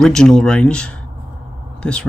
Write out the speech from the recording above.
Original range, this